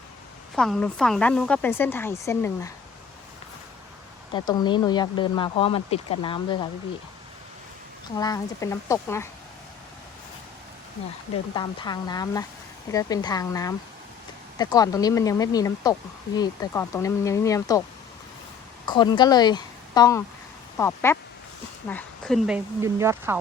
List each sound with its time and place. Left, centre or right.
0.5 s speech: centre
4.4 s speech: centre
8.2 s speech: centre
11.5 s speech: centre
18.9 s a woman's voice: centre